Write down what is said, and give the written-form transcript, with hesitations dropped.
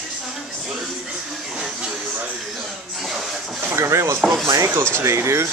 Fucking Ray almost broke my ankles today, dude.